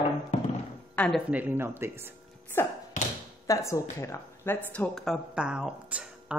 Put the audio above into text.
And definitely not these. So that's all cleared up. Let's talk about